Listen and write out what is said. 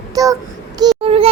তো কি?